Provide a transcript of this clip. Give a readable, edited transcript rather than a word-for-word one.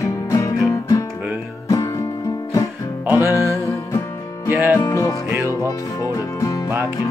Mooie kleuren. Anne, je hebt nog heel wat voor de boeg. Maak je